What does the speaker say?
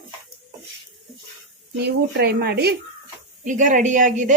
ನೀವು ಟ್ರೈ ಮಾಡಿ. ಈಗ ರೆಡಿಯಾಗಿದೆ.